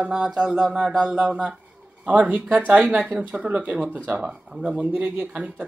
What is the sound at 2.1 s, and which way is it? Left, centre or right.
Speech, right.